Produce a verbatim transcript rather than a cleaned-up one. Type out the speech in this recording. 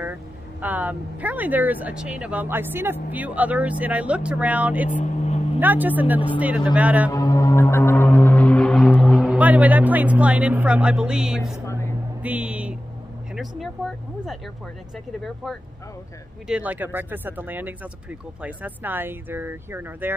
Um, apparently there's a chain of them. I've seen a few others, and I looked around. It's not just in the state of Nevada. By the way, that plane's flying in from, I believe, the Henderson Airport? What was that airport? The Executive Airport? Oh, okay. We did like a breakfast at the landings. That was a pretty cool place. That's not either here nor there.